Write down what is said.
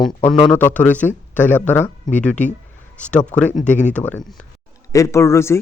অন্যান্য তথ্য রয়েছে, চাইলে আপনারা ভিডিওটি স্টপ করে দেখে নিতে পারেন। এরপর রয়েছে।